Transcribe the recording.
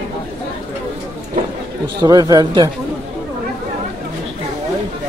Устрой verde.